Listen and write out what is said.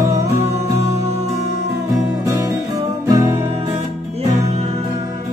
(no speech)